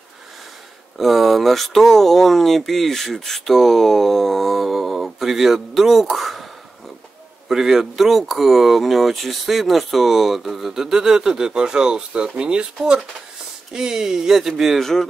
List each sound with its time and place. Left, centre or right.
0.9 s speech: centre
7.4 s speech: centre
13.7 s speech: centre
14.8 s speech: centre